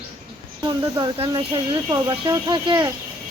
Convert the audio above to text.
মন্দ দরকার নাই, সে যদি প্রবাসেও থাকে।